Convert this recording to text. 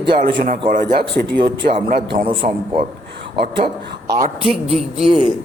যে আলোচনা করা যাক সেটি হচ্ছে আপনার ধনসম্পদ, অর্থাৎ আর্থিক দিক দিয়ে।